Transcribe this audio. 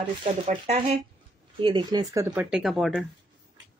इसका दुपट्टा है, ये देख लें इसका दुपट्टे का बॉर्डर।